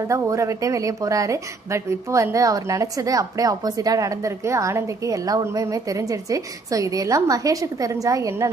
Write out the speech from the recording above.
தான் ஊரை விட்டே வெளியே போறாரு. பட் இப்போ வந்து அவர் நினைச்சது அப்படியே ஆப்போசிட்டா நடந்திருக்கு. ஆனந்திக்கு எல்லா உண்மையுமே தெரிஞ்சிருச்சு. ஸோ இதெல்லாம் மகேஷுக்கு தெரிஞ்சா என்ன